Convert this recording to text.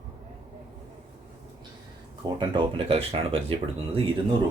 Cotton ടോപ്പിന്റെ കളക്ഷനാണ് പരിചയപ്പെടുത്തുന്നത്. 200.